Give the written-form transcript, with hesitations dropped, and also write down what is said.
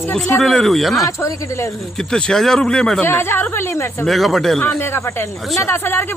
उसको डिलीवरी हुई है ना? हाँ, छोरी की डिलीवरी हुई। कितने 6000 रुपए लिए मैडम ने? 6000 रुपए लिए मेरे से। मेघा पटेल ने? हाँ, मेघा पटेल ने। उन्हें 10,000 की।